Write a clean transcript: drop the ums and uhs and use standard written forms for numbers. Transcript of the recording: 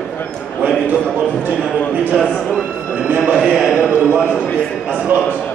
When we talk about 1500 meters, remember here everybody wants to get a slot.